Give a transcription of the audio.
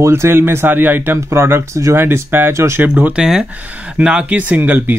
Wholesale में सारी items products जो है डिस्पैच और शिफ्ट होते हैं, ना कि सिंगल पीस।